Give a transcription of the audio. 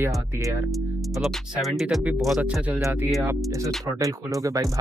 आती है यार, मतलब 70 तक भी बहुत अच्छा चल जाती है। आप जैसे थ्रोटल खोलोगे बाइक।